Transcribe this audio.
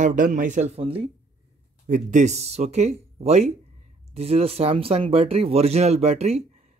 I have done myself only with this. Okay, why? This is a Samsung battery, original battery.